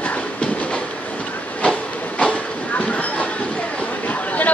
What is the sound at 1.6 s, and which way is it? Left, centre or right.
Train, left.